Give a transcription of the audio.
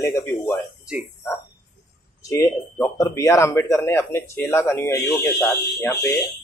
कभी हुआ है। जी। हाँ? Doctor BR Ambedkar ने अपने 6 लाख अनुयायियों के साथ यहाँ पे।